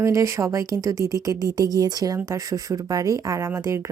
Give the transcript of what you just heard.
মিলে সবাই কিন্তু দিদিকে দিতে গিয়েছিলাম তার শ্বশুর বাড়ি। আর আমাদের।